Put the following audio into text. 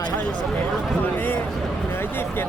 ชัยสมรภูมิ ตอนนี้เหลือ 27